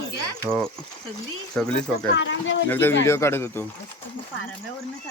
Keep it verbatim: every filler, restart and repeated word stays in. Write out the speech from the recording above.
हो, सगळीच ओके. मी एकदा व्हिडिओ काढत होतो.